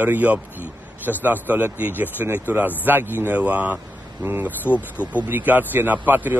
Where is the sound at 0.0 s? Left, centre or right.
Right.